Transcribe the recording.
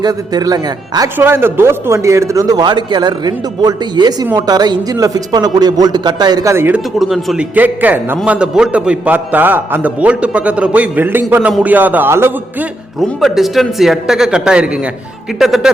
தெரியலங்க. ஆக்சுவலா இந்த தோஸ்த் வண்டியை எடுத்துட்டு வந்து வாடிக்கையாளர் 2 போல்ட் ஏசி மோட்டாரை இன்ஜின்ல ஃபிக்ஸ் பண்ணக்கூடிய போல்ட் கட் ஆயிருக்கு, அதை எடுத்து கொடுங்கன்னு சொல்லி கேட்க நம்ம அந்த போல்ட்டை போய் பார்த்தா அந்த போல்ட் பக்கத்துல போய் வெல்டிங் பண்ண முடியாத அளவுக்கு ரொம்ப டிஸ்டன்ஸ் எட்டக்க கட் ஆயிருக்குங்க. கிட்டத்தட்ட